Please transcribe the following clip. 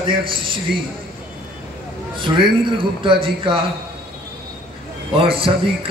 अध्यक्ष श्री सुरेंद्र गुप्ता जी का और सभी।